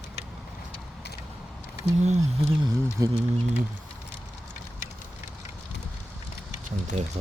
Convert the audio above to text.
상태에서.